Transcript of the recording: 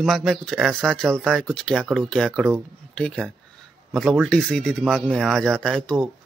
दिमाग में कुछ ऐसा चलता है, कुछ क्या करूँ क्या करूँ, ठीक है, मतलब उल्टी सीधी दिमाग में आ जाता है। तो।